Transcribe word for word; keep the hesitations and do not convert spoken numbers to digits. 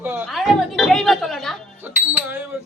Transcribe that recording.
அழ வந்து தெளிவா சொல்லடா. சத்தியமா.